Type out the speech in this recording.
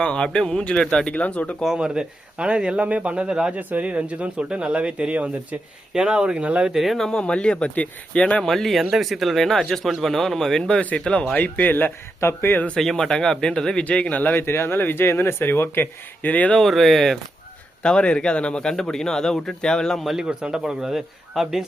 அப்படியே மூஞ்சில் எடுத்து அடிக்கலாம்னு சொல்லிட்டு கோவம் வருது. ஆனால் இது எல்லாமே பண்ணது ராஜேஸ்வரி ரஞ்சிதம்னு சொல்லிட்டு நல்லாவே தெரிய வந்துருச்சு. ஏன்னா அவருக்கு நல்லாவே தெரியும் நம்ம மல்லியை பற்றி. ஏன்னா மல்லி எந்த விஷயத்தில் வேணால் அட்ஜஸ்ட்மெண்ட் பண்ணுவாங்க, நம்ம வெண்ப விஷயத்தில் வாய்ப்பே இல்லை, தப்பே எதுவும் செய்ய மாட்டாங்க அப்படின்றது விஜய்க்கு நல்லாவே தெரியும். அதனால விஜய் வந்து சரி ஓகே, இதில் ஏதோ ஒரு தவறு இருக்குது, அதை நம்ம கண்டுபிடிக்கணும், அதை விட்டுட்டு தேவையில்லாம மல்லி கூட சண்டை போடக்கூடாது அப்படின்னு.